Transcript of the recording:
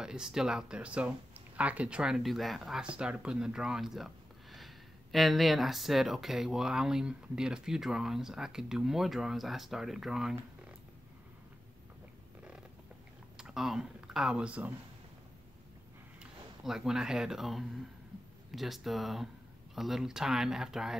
It's still out there. So I could try to do that. I started putting the drawings up. And then I said, okay, well, I only did a few drawings. I could do more drawings. I started drawing. I was, like when I had just a little time after I had